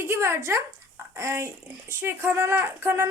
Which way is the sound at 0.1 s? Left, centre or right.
Right.